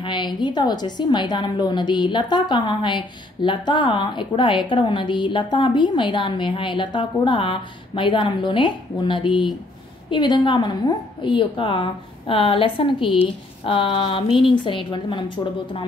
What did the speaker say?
High. గీత వచ్చేసి మైదానంలో ఉన్నది. లతా కహా హై? లతా కూడా ఎక్కడ ఉన్నది? లతా భీ మైదాన్ మే హై. లతా కూడా మైదానంలోనే ఉన్నది. ఈ విధంగా మనము ఈ యొక్క లెసన్కి మీనింగ్స్ అనేటువంటిది మనం చూడబోతున్నాం.